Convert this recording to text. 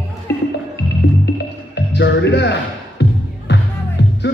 Turn it out. To